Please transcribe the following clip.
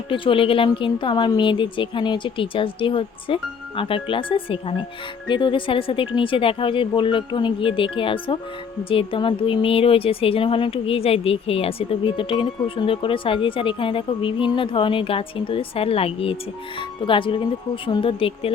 একটু চলে গেলাম কিন্তু আমার মেয়েদের যেখানে হচ্ছে টিচার্স ডে হচ্ছে আঁকার ক্লাসে, সেখানে যেহেতু ওদের স্যারের সাথে একটু নিচে দেখা হয়েছে, বললো একটুখানি গিয়ে দেখে আসো। যেহেতু আমার দুই মেয়ে রয়েছে সেই জন্য ভাবলাম একটু গিয়ে যাই দেখেই আসি। তো ভিতরটা কিন্তু খুব সুন্দর করে সাজিয়েছে। আর এখানে দেখো বিভিন্ন ধরনের গাছ কিন্তু ওদের স্যার লাগিয়েছে। তো গাছগুলো কিন্তু খুব সুন্দর দেখতে।